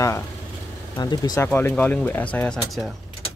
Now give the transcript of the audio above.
Nanti bisa calling-calling WA saya saja.